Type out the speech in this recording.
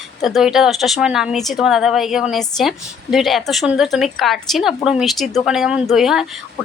তো দইটা 10টার সময় নামিয়েছি, তোমার দাদাভাই যখন এসছে, দইটা এত সুন্দর তুমি কাটছি না, পুরো মিষ্টির দোকানে যেমন দই হয়।